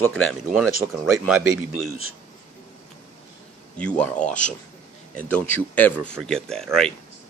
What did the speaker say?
Looking at me, the one that's looking right in my baby blues. You are awesome. And don't you ever forget that, all right?